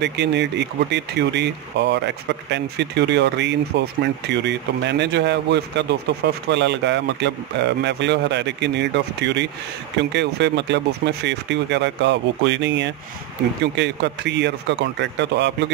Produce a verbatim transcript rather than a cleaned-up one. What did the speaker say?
Need equity theory और expectancy theory और reinforcement theory. तो मैंने जो है वो इसका दोस्तों फर्स्ट वाला लगाया, मतलब Maslow hierarchy need of theory, क्योंकि उसे मतलब उसमें सेफ्टी वगैरह का वो कोई नहीं है, क्योंकि इसका थ्री इयर्स का कॉन्ट्रैक्ट है। तो आप लोग।